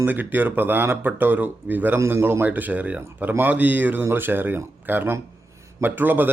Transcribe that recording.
നിന്ന് കിട്ടിയ ഒരു പ്രധാനപ്പെട്ട ഒരു വിവരം നിങ്ങളുമായിട്ട് ഷെയർ ചെയ്യണം. പരമാവധി ഈ ഒരു നിങ്ങൾ ഷെയർ ചെയ്യണം. കാരണം മറ്റുള്ള